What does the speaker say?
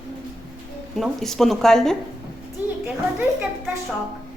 Ну, і спонукальне? Діти, годуйте пташок.